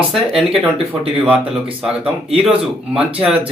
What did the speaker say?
నమస్తే, NK24 TV వార్తల్లోకి స్వాగతం. ఈ రోజు మంచిర్యాల.